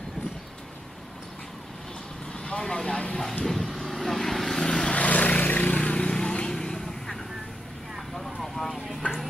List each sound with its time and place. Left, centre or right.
2.4 s speech: left
3.4 s vehicle: centre
4.6 s vehicle: centre
4.9 s vehicle: left
5.9 s vehicle: left
8.2 s vehicle: centre